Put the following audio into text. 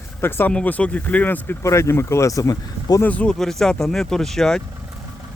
Так само високий кліренс під передніми колесами. Понизу дверцята не торчать.